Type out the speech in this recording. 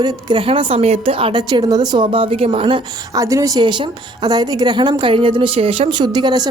ഒരു ഗ്രഹണ സമയത്ത് അടച്ചിടുന്നത് സ്വാഭാവികമാണ്. അതിനുശേഷം, അതായത് ഗ്രഹണം കഴിഞ്ഞതിനു ശേഷം ശുദ്ധികലശം.